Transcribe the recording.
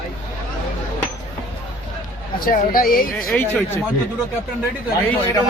আচ্ছা, ওটা H. H হয়েছে। দুটো ক্যাপ্টেন রেডি তো? এইচ।